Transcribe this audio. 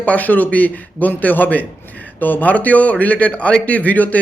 500 rupee গুনতে হবে। তো ভারতীয় রিলেটেড আরেকটি ভিডিওতে।